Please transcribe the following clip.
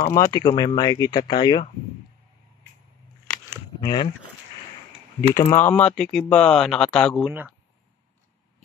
Kamatik, kung may makikita tayo. Ayan. Dito mga kamatik, iba nakatago na.